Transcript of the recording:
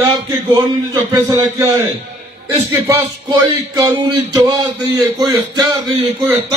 पंजाब के गवर्नर ने जो फैसला किया है, इसके पास कोई कानूनी जवाब नहीं है, कोई अख्तियार नहीं है, कोई।